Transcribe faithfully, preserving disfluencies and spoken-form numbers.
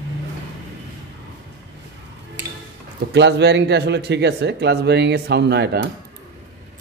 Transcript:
তো ক্লাচ বেয়ারিংটা আসলে ঠিক আছে, ক্লাচ বেয়ারিংয়ের সাউন্ড না এটা।